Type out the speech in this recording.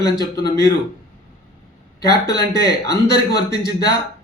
అని చెప్తున్న మీరు క్యాపిటల్ అంటే అందరికి వర్తించిద్దా?